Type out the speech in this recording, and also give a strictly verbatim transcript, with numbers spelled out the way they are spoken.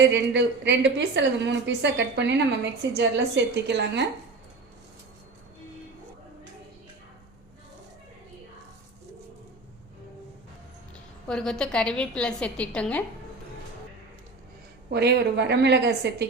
ரெண்டு ரெண்டு பீஸ் அல்லது மூணு பீஸாக கட் பண்ணி நம்ம மிக்சி ஜாரில் சேர்த்திக்கலாங்க. ஒரு கொத்து கறிவேப்பிலை சேர்த்திட்டோங்க. ஒரே ஒரு வரமிளகாய் சேர்த்தி.